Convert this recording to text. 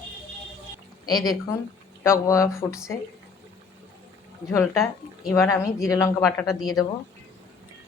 এই দেখুন টকবগা ফুটছে ঝোলটা। এবার আমি জিরে লঙ্কা বাটাটা দিয়ে দেবো।